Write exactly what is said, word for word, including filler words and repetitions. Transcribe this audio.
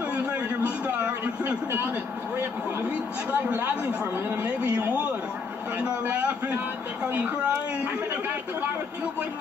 Please make him stop. If he'd stop laughing for a minute, maybe he would. I'm not laughing. I'm crying. I met a guy at the bar with two wooden.